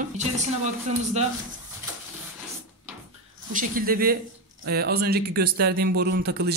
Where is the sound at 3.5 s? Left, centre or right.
Right.